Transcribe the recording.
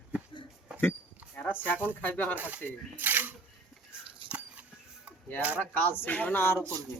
এরা সেখন খাইবে আমার কাছে, এরা কাজ ছিল না আরো করবে।